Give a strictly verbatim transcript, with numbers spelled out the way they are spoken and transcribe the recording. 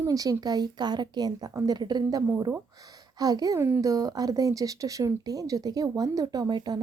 ಮೆಣಸಿನ್ಕಾಯಿ ಖಾರಕ್ಕೆ ಅಂತ ಒಂದೆರಡರಿಂದ ಮೂರು, ಹಾಗೆ ಒಂದು ಅರ್ಧ ಇಂಚಷ್ಟು ಶುಂಠಿ, ಜೊತೆಗೆ ಒಂದು ಟೊಮೆಟೊನ.